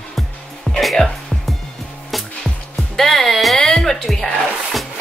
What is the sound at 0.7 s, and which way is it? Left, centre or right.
Music, centre.